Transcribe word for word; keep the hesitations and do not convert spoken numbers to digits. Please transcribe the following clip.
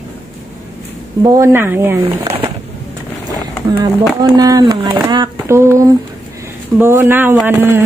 Bona, yan. Mga Bona, mga Lactum. Bona, one.